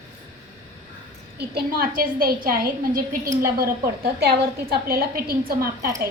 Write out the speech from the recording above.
इथे नॉचेस द्यायचे आहेत, म्हणजे फिटिंगला बरं पडतं. त्यावरतीच आपल्याला फिटिंगचं माप टाकायचं.